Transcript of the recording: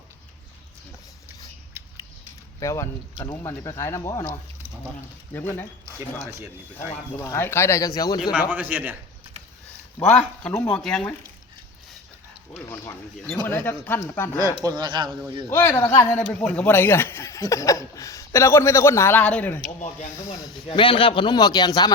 แปลว่าขนมมันนี่ไปขายนำบ่เนาะ ยืมเงินนะ เก็บหมากเกษตรนี่ไปขาย ขายได้จังเสียเงินคืน เก็บหมากเกษตรเนี่ย บ่ ขนมหม้อแกงไหม โอ้ย ฮ้อนๆ จังซี่ ยืมเงินได้จักพัน พัน เด้อ ปล้นธนาคารมันจะมากิน โอ้ย ธนาคารเนี่ยได้ไปปล้นก็บ่ได้คือกัน แต่ละคนมีแต่คนหน้าลาได้เดี๋ยวนี้ ผมหม้อแกงทั้งหมดน่ะสิ แม่นครับ ขนมหม้อแกงสาม